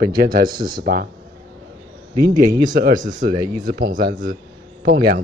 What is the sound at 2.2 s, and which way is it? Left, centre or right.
Speech, right.